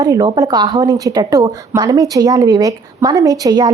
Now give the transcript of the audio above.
లోపలకు ఆహ్వానించేటట్టు మనమే చెయ్యాలి వివేక్, మనమే చెయ్యాలి.